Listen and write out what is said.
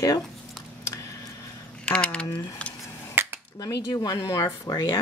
Let me do one more for you.